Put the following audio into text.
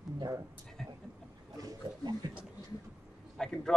No. I can draw.